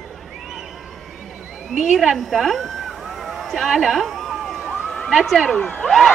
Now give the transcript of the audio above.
మీరంతా చాలా నచ్చారు.